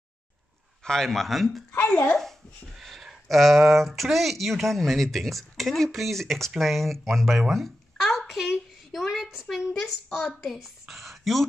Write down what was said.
Hi Mahanth. Hello. Today you done many things. Can you please explain one by one? Okay, you want to explain this or this? You